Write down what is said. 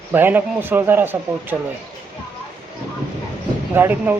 भयानक मुसळधार असा पाऊस चालू आहे. गाडीत.